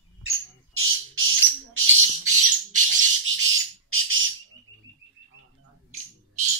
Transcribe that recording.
(no speech)